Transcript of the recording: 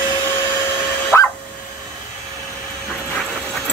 (no speech)